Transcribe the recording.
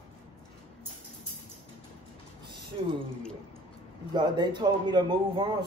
Shoot. They told me to move on.